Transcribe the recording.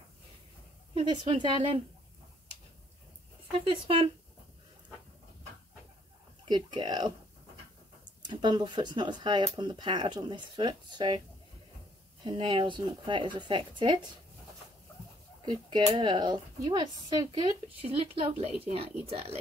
Have this one, darling. Let's have this one. Good girl. Bumblefoot's not as high up on the pad on this foot, so her nails are not quite as affected. Good girl. You are so good, but she's a little old lady, aren't you, darling?